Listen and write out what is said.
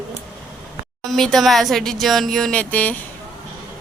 Mummy तर माझ्यासाठी जेवण घेऊन येते.